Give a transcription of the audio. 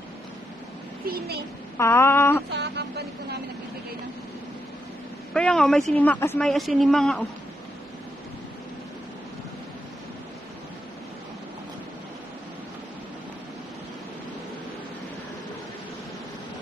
Sine. Ah. Sa company ko namin nagbibigay ng Kaya nga, may cinema, may cinema nga oh.